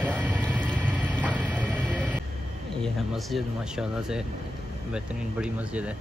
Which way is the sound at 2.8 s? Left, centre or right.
Centre.